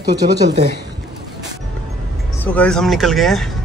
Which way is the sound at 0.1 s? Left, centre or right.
Right.